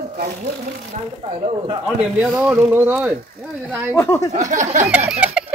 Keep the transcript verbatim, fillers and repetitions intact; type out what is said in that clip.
Có điểm liêu thôi, đúng đúng thôi.